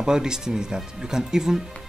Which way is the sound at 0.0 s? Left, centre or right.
Centre.